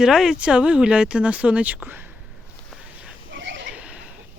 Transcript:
Стирається, а ви гуляйте на сонечку.